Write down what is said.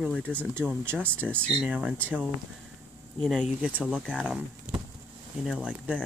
Really doesn't do them justice, you know, until, you know, you get to look at them, you know, like this.